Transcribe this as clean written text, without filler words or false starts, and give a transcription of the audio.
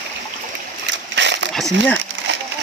Asimnya.